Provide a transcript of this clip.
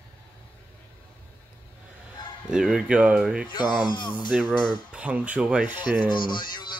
Here we go, here comes zero punctuation.